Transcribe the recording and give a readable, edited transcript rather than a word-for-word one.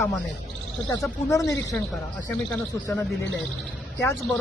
कामा नयेत, तर त्याचं पुनर्निरीक्षण करा अशा मी त्यांना सूचना दिलेल्या आहेत. त्याचबरोबर.